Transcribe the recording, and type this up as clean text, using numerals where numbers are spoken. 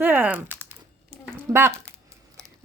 Bak.